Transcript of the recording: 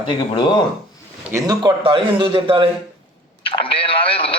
ఇప్పుడు ఎందుకు కొట్టాలి, ఎందుకు తిట్టాలి? అంటే నా మీద.